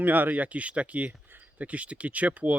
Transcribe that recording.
Umiar, jakiś takie ciepło.